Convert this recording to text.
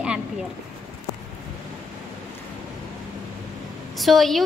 Ampere. So you